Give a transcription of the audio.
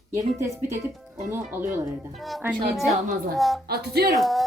Yerini tespit edip onu alıyorlar evden. İnşallah bizi almazlar. Aa, tutuyorum.